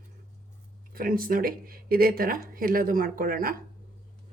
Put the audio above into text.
Friends ನೋಡಿ, ಇದೇ ಥರ ಎಲ್ಲದು ಮಾಡ್ಕೊಳ್ಳೋಣ.